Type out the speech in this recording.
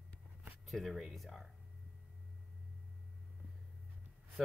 to the radius r. So